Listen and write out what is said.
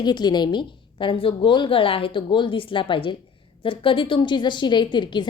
घेतली नाही मी, कारण जो गोल गळा आहे तो गोल दिसला पाहिजे. जर कधी तुमची जर शिलाई तिरकी.